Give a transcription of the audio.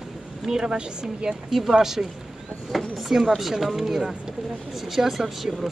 Мира вашей семье. И вашей. Всем вообще нам мира. Сейчас вообще просто.